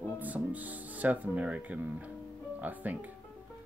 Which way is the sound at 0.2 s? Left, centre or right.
Right.